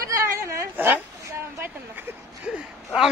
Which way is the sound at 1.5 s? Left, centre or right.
Right.